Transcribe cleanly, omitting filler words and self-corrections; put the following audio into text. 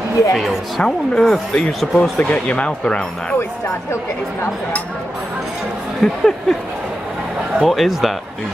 Feels. How on earth are you supposed to get your mouth around that? Oh, it's Dad. He'll get his mouth around it. What is that?